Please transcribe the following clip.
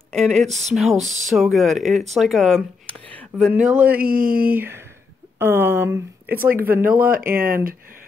And it smells so good. It's like a vanilla-y, it's like vanilla and